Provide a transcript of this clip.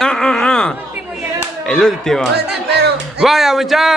El último. Vaya, muchachos.